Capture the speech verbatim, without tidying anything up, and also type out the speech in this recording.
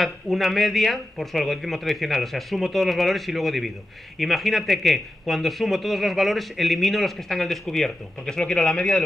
Una media por su algoritmo tradicional, o sea, sumo todos los valores y luego divido. Imagínate que cuando sumo todos los valores elimino los que están al descubierto, porque solo quiero la media de los